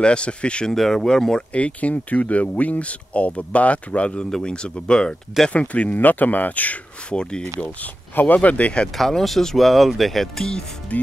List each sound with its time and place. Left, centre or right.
0.0 s speech: left
0.7 s speech: centre
1.5 s speech: left
7.1 s speech: centre
7.8 s speech: left
8.9 s speech: centre
10.9 s speech: left